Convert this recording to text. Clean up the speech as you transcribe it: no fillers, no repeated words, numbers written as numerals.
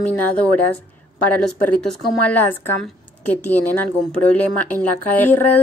Caminadoras para los perritos como Alaska que tienen algún problema en la cadera y